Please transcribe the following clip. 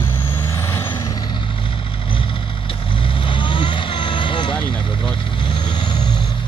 Nu, gali nebedročint.